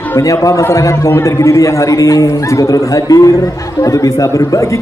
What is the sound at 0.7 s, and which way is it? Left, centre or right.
A man's voice, left.